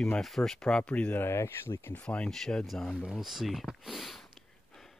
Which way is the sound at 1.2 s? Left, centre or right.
Left.